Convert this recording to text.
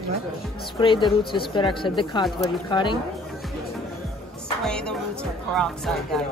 Spray the roots with peroxide. The cut where you're cutting. Spray the roots with peroxide, guys.